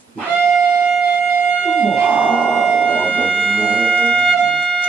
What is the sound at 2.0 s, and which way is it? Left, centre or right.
Music, right.